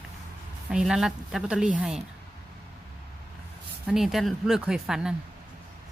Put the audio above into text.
อันนี้ร้านรัฐจับลอตเตอรี่ให้ วันนี้แต่เลือกเคยฝันนั่น